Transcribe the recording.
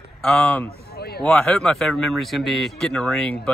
Well, I hope my favorite memory is going to be getting a ring, but.